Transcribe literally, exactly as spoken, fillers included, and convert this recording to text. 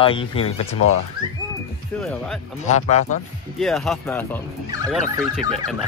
How are you feeling for tomorrow? Feeling alright. I'm not... Half marathon? Yeah, half marathon. I got a free ticket and I